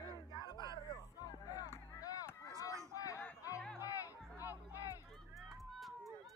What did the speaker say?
Got up out of there. All the way, all the way.